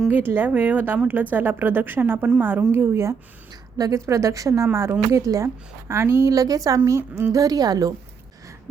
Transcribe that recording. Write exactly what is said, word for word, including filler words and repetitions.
घेतल्या. वेळ होता, म्हटलं चला प्रदक्षिणा पण मारून घेऊया. लगेच प्रदक्षिणा मारून घेतल्या आणि लगेच आम्ही घरी आलो.